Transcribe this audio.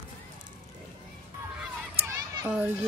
और ये।